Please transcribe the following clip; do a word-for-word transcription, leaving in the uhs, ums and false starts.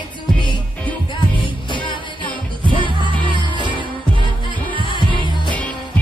To be, you got me smiling all the time.